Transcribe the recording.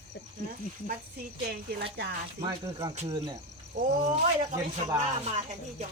นะมาชี้แจงเจรจาสิ ไม่คือกลางคืนเนี่ย โอ้ยแล้วก็ไม่หันหน้ามาแทนที่จะ